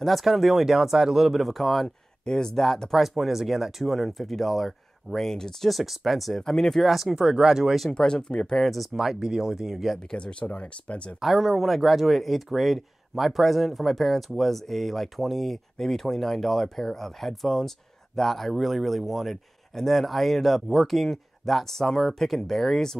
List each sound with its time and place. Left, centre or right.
0.0 s speech: centre
3.0 s speech: centre
5.7 s speech: centre
7.9 s speech: centre
8.9 s speech: centre
10.1 s speech: centre
11.1 s speech: centre